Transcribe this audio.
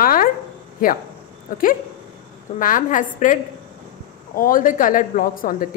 Are here. Okay. So ma'am has spread all the colored blocks on the